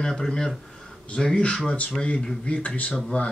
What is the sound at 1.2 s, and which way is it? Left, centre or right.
Speech, centre.